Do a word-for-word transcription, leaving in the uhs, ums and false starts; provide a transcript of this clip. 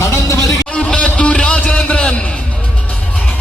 കടന്നു വരിക രാജേന്ദ്രൻ.